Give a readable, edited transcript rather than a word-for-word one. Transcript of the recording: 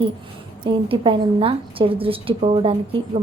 ఇంటి పైన ఉన్న చెడు దృష్టి పోవడానికి.